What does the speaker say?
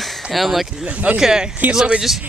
And I'm like, okay. So we just.